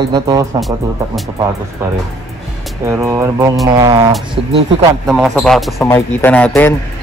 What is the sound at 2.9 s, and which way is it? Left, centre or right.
Speech, centre.